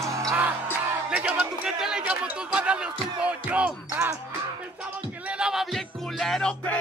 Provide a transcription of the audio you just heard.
Ah, le llamo a tu gente, le llamo a tus bandas, le subo yo. Ah, pensaban que le daba bien culero, pero.